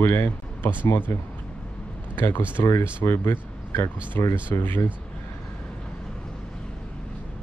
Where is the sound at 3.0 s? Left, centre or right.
Left.